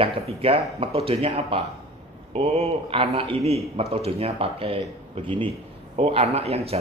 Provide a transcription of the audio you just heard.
Yang ketiga, metodenya apa? Oh, anak ini metodenya pakai begini. Oh, anak yang